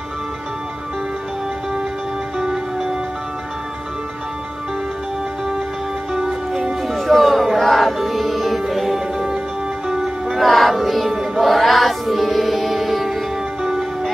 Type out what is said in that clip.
Ain't too sure what I believe in, but I believe in what I see.